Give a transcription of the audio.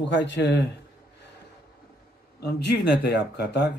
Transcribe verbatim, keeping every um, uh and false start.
Słuchajcie, no dziwne te jabłka, tak?